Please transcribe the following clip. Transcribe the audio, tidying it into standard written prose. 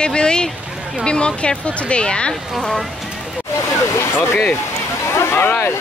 Hey Billy, you be more careful today, yeah? Uh-huh. Okay. All right.